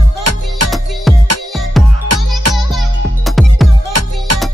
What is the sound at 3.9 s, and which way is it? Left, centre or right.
Music, right.